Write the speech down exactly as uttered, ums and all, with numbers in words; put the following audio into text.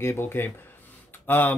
Gable came. Um,